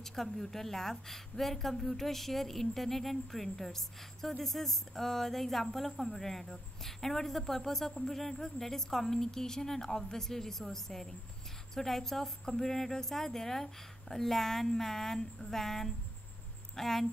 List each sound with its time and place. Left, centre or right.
0.0 s a woman's voice: centre